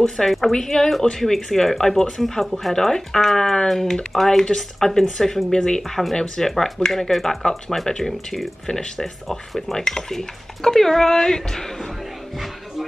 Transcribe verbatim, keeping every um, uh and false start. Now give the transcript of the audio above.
Also, a week ago or two weeks ago, I bought some purple hair dye and I just, I've been so fucking busy, I haven't been able to do it. Right, we're gonna go back up to my bedroom to finish this off with my coffee. Copyright!